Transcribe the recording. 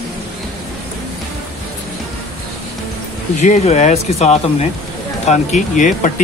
ये जो है इसके साथ हमने थान की ये पट्टी।